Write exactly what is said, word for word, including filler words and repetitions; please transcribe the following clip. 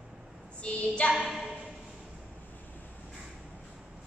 시작.